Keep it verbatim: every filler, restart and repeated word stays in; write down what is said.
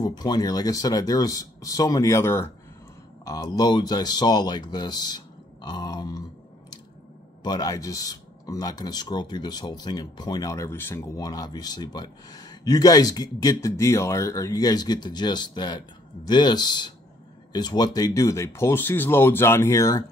A point here. Like I said, I, there's so many other uh, loads I saw like this, um, but I just, I'm not gonna scroll through this whole thing and point out every single one, obviously, but you guys get the deal, or, or you guys get the gist that this is what they do. They post these loads on here.